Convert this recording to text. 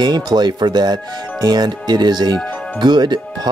Gameplay for that, and it is a good